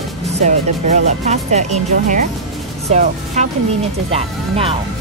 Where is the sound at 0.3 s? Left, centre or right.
Centre.